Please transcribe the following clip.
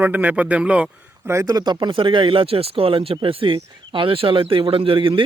నేపథ్యంలో రైతులు తప్పనిసరిగా ఇలా చేసుకోవాలని చెప్పేసి ఆదేశాలు అయితే ఇవ్వడం జరిగింది.